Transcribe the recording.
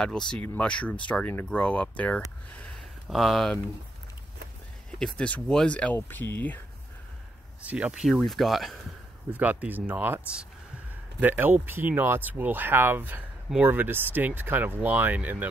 We'll see mushrooms starting to grow up there. If this was LP, see up here we've got these knots. The LP knots will have more of a distinct kind of line in them.